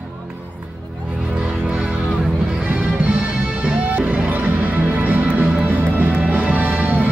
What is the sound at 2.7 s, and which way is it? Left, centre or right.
Music, right.